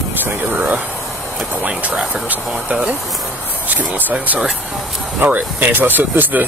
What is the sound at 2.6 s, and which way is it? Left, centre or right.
Speech, centre.